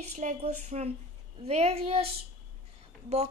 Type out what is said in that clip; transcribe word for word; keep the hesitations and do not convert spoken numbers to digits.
Legos from various boxes.